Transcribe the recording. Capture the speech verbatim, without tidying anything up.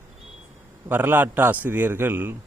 வரலாற்றாசிரியர்கள்.